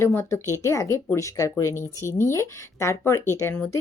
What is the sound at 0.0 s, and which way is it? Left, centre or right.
A woman's voice, left.